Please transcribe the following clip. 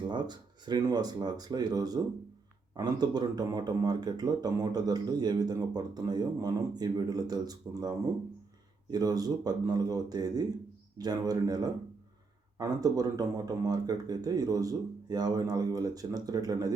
లాక్స్ శ్రీనివాస్ లాక్స్లో ఈరోజు అనంతపురం టమోటా మార్కెట్లో టమోటా ధరలు ఏ విధంగా పడుతున్నాయో మనం ఈ వీడియోలో తెలుసుకుందాము. ఈరోజు 14వ తేదీ జనవరి నెల. అనంతపురం టమోటా మార్కెట్కి అయితే ఈరోజు 54,000 చిన్న క్రేట్లు అనేది.